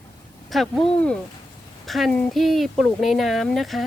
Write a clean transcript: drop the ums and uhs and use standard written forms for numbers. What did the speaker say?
ผักบุ้ง พันธุ์ที่ปลูกในน้ำนะคะ